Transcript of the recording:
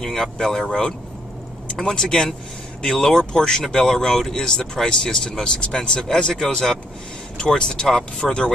Up Bel Air Road. And once again, the lower portion of Bel Air Road is the priciest and most expensive. As it goes up towards the top, further away